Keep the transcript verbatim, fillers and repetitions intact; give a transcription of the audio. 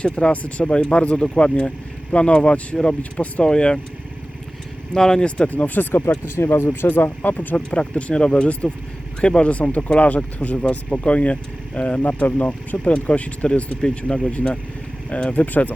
Trasy, trzeba je bardzo dokładnie planować, robić postoje. No ale niestety, no wszystko praktycznie Was wyprzedza, oprócz praktycznie rowerzystów, chyba że są to kolarze, którzy Was spokojnie na pewno przy prędkości czterdziestu pięciu na godzinę wyprzedzą.